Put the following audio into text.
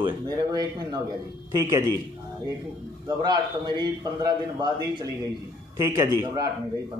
मेरे को एक महीना हो गया जी। ठीक है जी। हाँ, एक घबराहट तो मेरी 15 दिन बाद ही चली गई जी। ठीक है जी। घबराहट नहीं रही।